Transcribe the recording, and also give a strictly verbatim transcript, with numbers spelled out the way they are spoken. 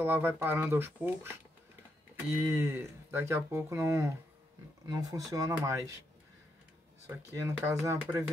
Celular vai parando aos poucos e daqui a pouco não, não funciona mais. Isso aqui no caso é uma prevenção.